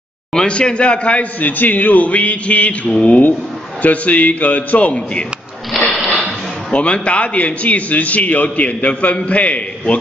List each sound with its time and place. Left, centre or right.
0.3 s a man's voice: left
1.4 s a man's voice: left
3.1 s a man's voice: left
5.7 s sewing machine: centre
6.7 s a man's voice: left